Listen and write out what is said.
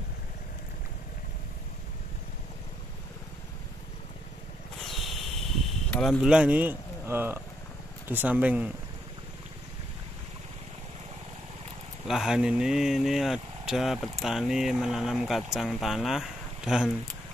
Alhamdulillah ini di samping lahan ini ada petani menanam kacang tanah dan